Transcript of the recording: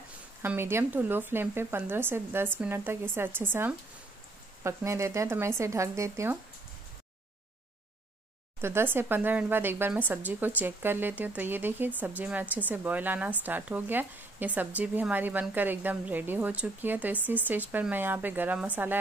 हम medium to low flame पे 15 से 10 मिनट तक इसे अच्छे से हम पकने देते हैं। तो मैं इसे ढक देती हूँ। तो 10 से 15 मिनट बाद एक बार मैं सब्जी को चेक कर लेती हूँ। तो ये देखिए सब्जी में अच्छे से बॉयल आना स्टार्ट हो गया है। ये सब्जी भी हमारी बनकर एकदम रेडी हो चुकी है। तो इसी स्टेज पर मैं यहाँ पे गरम मसाला